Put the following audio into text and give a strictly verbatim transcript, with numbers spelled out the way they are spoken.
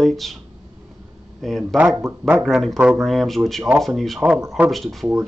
And back, backgrounding programs, which often use har- harvested forage.